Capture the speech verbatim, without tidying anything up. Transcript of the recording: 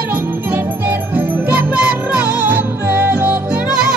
Crecer, qué perro, pero.